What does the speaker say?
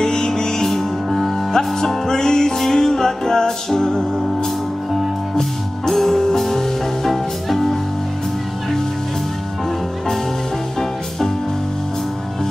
Baby, have to praise you like I should.